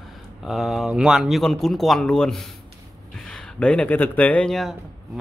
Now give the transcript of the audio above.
Ngoan như con cún con luôn. Đấy là cái thực tế nhá.